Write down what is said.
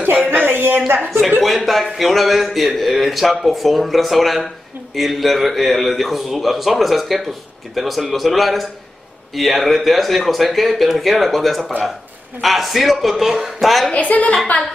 Que hay una leyenda. Se cuenta que una vez el Chapo fue a un restaurante y les dijo a sus hombres: ¿sabes qué? Pues quiten los celulares. Y al retirarse dijo: ¿saben qué? Pero que quieran, la cuenta ya está pagada. Así lo contó tal. Es el de la